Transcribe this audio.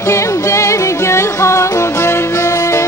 Kimdir gel haber ver.